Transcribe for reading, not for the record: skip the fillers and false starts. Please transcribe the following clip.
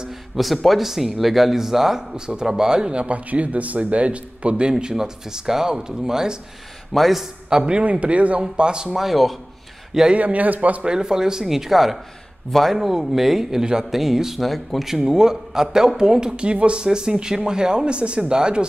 Você pode sim legalizar o seu trabalho, né, a partir dessa ideia de poder emitir nota fiscal e tudo mais, mas abrir uma empresa é um passo maior. E aí a minha resposta para ele, eu falei o seguinte: cara, vai no MEI, ele já tem isso, né? Continua até o ponto que você sentir uma real necessidade, ou